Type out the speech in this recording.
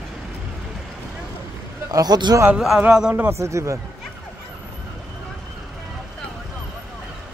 আর কত সময়? আরো আধা ঘন্টা বাদ দিবে।